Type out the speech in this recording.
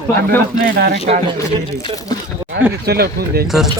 तर.